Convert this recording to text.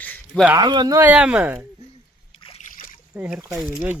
હાલો નો આમાં. હરખું આવ્યું જોજે.